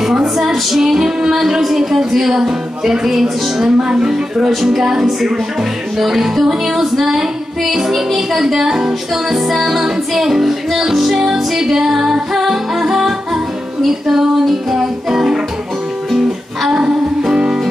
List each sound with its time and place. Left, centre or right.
0.0 s music: centre
9.5 s music: centre